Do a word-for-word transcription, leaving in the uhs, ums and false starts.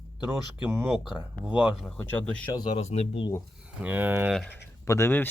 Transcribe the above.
Трошки мокре, влажне, хоча доща зараз не було. Е, подивився.